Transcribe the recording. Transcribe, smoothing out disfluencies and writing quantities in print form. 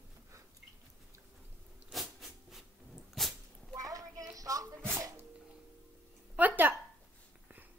Why are we gonna stop the video? What the?